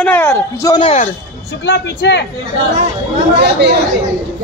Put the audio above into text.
ना यार, पीछे होना यार। शुक्ला पीछे।